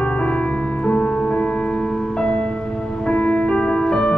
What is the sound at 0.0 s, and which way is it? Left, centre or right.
Music, left.